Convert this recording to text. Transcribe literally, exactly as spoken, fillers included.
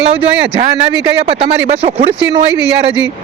લાવજો, અહીંયા જાન આવી ગઈ પણ તમારી બસો ખુરશી નો આવી યાર હજી.